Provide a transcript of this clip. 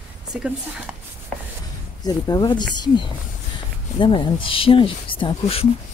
C'est comme ça. Vous allez pas voir d'ici, mais la dame, elle a un petit chien et j'ai cru que c'était un cochon.